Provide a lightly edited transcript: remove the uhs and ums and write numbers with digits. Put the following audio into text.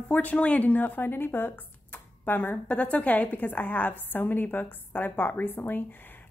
Unfortunately, I did not find any books. Bummer, but that's okay because I have so many books that I've bought recently.